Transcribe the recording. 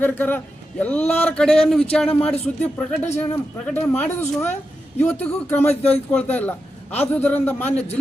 ನಾಗರಿಕರ ಎಲ್ಲರ ಕಡೆಯನ್ನು ವಿಚಾರಣೆ ಮಾಡಿ ಸುದ್ದಿ ಪ್ರಕಟಣೆ ಮಾಡಿದ್ರು ಸಹ ಇವತ್ತಿಗೂ ಕ್ರಮ ತೆಗೆದುಕೊಳ್ತಾ ಇಲ್ಲ. ಆದುದರಿಂದ ಮಾನ್ಯ ಜಿಲ್ಲಾ.